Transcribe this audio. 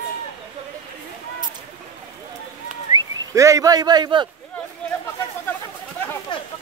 ए, बघ बघ बघ.